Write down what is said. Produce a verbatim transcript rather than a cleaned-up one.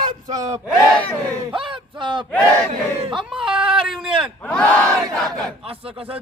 सब हम सब हमारी युनियन. असं कसं?